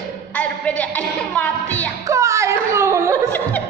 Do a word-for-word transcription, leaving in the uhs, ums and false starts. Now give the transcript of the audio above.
Air P D air mati ya. Kok air melulu?